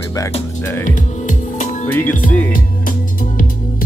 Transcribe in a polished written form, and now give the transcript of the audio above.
Way back in the day. But you can see.